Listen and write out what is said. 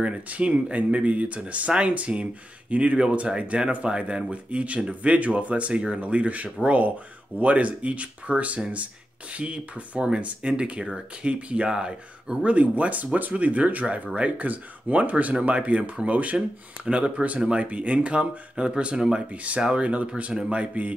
In a team, and maybe it's an assigned team, you need to be able to identify then with each individual, if let's say you're in a leadership role, what is each person's key performance indicator, or KPI, or really what's really their driver, right? Because one person, it might be in promotion, another person, it might be income, another person, it might be salary, another person, it might be